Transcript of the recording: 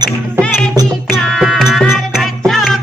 तुमसे जी प्यार, बच्चों।